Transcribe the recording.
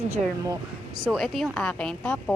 Messenger mo. So, ito yung akin. Tapos,